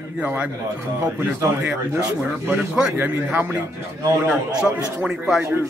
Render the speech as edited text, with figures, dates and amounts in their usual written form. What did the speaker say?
You know, I'm hoping it don't happen this winter, but it could. I mean, how many, when something's 25 years